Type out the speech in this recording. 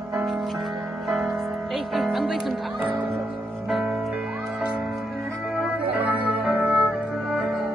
Ang bai thun kha.